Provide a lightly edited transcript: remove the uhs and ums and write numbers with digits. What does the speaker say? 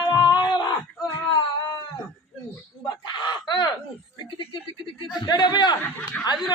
பிக்கு பிக்கு பிக்கு பிக்கு. டேய், டேய் பையா, அது.